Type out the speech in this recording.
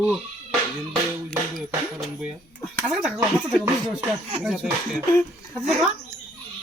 এই বইয়ে, ওই জন বইয়ে, কাকা বইয়ে। আচ্ছা, টাকা, আচ্ছা, টাকা, বুঝতে। আচ্ছা।